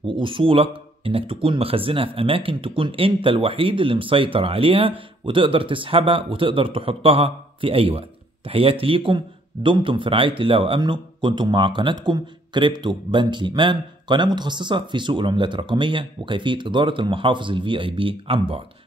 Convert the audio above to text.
وأصولك إنك تكون مخزنها في أماكن تكون أنت الوحيد اللي مسيطر عليها وتقدر تسحبها وتقدر تحطها في أي وقت. تحياتي ليكم، دمتم في رعاية الله وأمنه. كنتم مع قناتكم كريبتو بنتلي مان، قناة متخصصة في سوق العملات الرقمية وكيفية إدارة المحافظ VIP عن بعد.